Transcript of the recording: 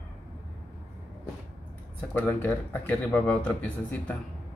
¿Se acuerdan que aquí arriba va otra piececita?